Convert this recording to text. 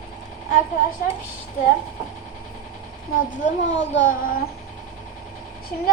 Arkadaşlar, pişti. Noodle'ım oldu. Şimdi.